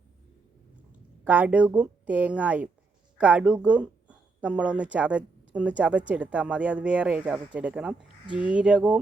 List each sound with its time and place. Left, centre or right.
1.2 s speech: centre
8.0 s a sound: left
8.4 s speech: centre